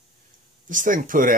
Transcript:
This thing put